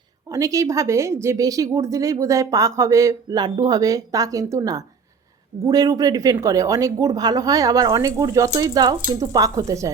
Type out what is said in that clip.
অনেকেই ভাবে যে বেশি গুড় দিলেই বোধহয় পাক হবে, লাড্ডু হবে, তা কিন্তু না। গুড়ের উপরে ডিপেন্ড করে। অনেক গুড় ভালো হয়, আবার অনেক গুড় যতই দাও কিন্তু পাক হতে চায়।